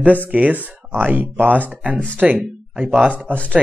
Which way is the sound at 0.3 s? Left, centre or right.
Right.